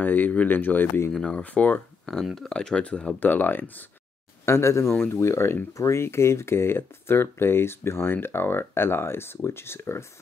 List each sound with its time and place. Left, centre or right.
0.0 s speech: left
1.1 s speech: centre
2.2 s speech: centre
3.2 s speech: left
4.5 s speech: left